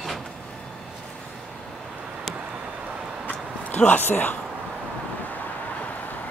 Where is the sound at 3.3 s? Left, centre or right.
Left.